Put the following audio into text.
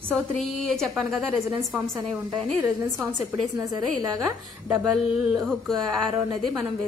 So 3 చెప్పాను కదా resonance forms అనేవి ఉంటాయని. రెజొనెన్స్ ఫార్మ్స్ ఎప్పుడు వేసినా సరే ఇలాగా డబల్ హుక్ ఆరో అనేది మనం.